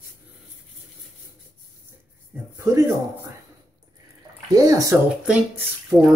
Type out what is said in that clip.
And put it on. Yeah, so thanks for